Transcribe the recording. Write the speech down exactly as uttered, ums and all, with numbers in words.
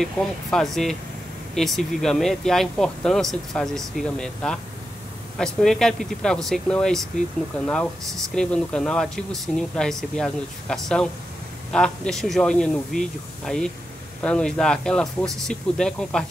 Como fazer esse vigamento e a importância de fazer esse vigamento, tá? Mas primeiro quero pedir para você que não é inscrito no canal, se inscreva no canal, ative o sininho para receber as notificações, tá? Deixa um joinha no vídeo aí para nos dar aquela força e, se puder, compartilhar.